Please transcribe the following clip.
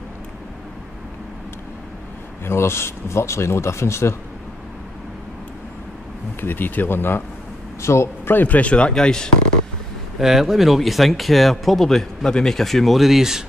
You know, there's virtually no difference there. Look at the detail on that. So, pretty impressed with that, guys. Let me know what you think. I'll probably maybe make a few more of these.